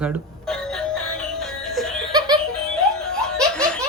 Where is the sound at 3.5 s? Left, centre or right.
Centre.